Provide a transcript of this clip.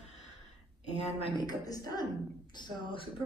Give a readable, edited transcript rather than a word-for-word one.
And my makeup is done. So super.